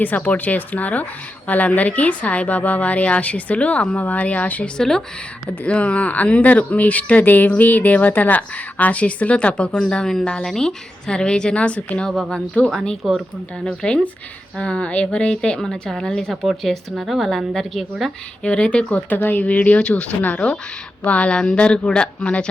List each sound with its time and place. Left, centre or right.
0.0 s speech: left
4.8 s a woman's voice: centre
5.6 s a woman's voice: left
12.3 s a woman's voice: centre
16.3 s speech: centre
18.4 s speech: left